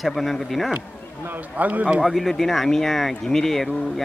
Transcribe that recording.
रक्षाबन्धनको दिन अब अघिल्लो दिन हामी यहाँ घिमिरेहरू।